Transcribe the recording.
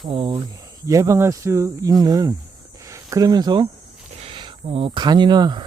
예방할 수 있는, 그러면서 간이나